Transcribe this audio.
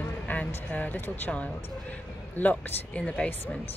And her little child locked in the basement.